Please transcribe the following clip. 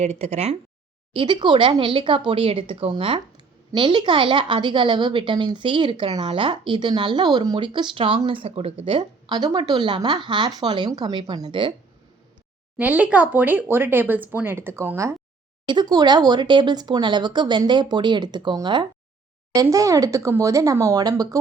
எடுத்துக்கிறேன். இது கூட நெல்லிக்காய் பொடி எடுத்துக்கோங்க. நெல்லிக்காயில் அதிக அளவு விட்டமின் சி இருக்கிறனால இது நல்ல ஒரு முடிக்கு ஸ்ட்ராங்னஸை கொடுக்குது. அது மட்டும் இல்லாமல் ஹேர் ஃபாலையும் கம்மி பண்ணுது. நெல்லிக்காய் பொடி 1 டேபிள் ஸ்பூன் எடுத்துக்கோங்க. இது கூட 1 டேபிள் ஸ்பூன் அளவுக்கு வெந்தய பொடி எடுத்துக்கோங்க. வெந்தயம் எடுத்துக்கும் போது நம்ம உடம்புக்கு